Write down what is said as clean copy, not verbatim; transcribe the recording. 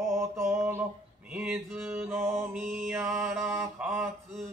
との水の宮らかつ。